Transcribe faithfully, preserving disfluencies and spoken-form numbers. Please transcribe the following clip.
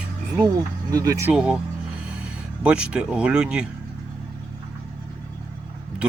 Знову не до чого. Бачите, оголені.